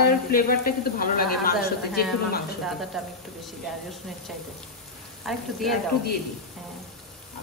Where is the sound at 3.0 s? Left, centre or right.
Centre.